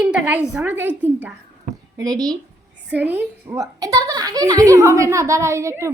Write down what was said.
তিনটা গাইস, আমরা এই তিনটা। রেডি? সরি। দাঁড়া দাঁড়া, আগে আগে হবে না, দাঁড়া, এই যে একটা।